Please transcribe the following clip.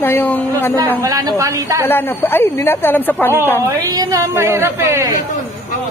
Na yung ano na. Wala nang palitan. Wala na. Ay, hindi natin alam sa palitan. Oo, oh, yun na mahirap eh.